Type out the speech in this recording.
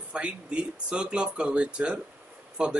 Find the circle of curvature for the